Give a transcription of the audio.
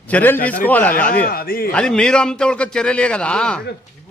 చర్యలు తీసుకోవాలి. అది మీరు అమ్మితే ఒక చర్యలే కదా.